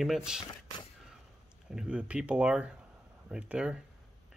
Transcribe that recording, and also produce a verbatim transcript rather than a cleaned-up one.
And who the people are right there.